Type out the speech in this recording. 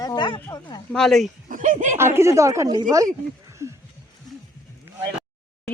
ভালোই, আর কিছু দরকার নেই বল।